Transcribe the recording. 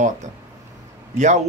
E a